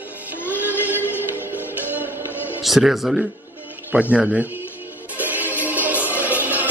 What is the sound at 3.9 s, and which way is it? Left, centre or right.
Speech, centre.